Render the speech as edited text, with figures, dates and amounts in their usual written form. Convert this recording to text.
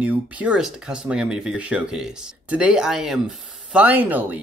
New Purist Custom LEGO Minifigure Showcase. Today I am finally